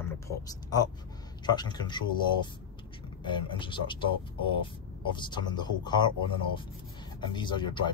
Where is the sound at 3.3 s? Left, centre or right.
Centre.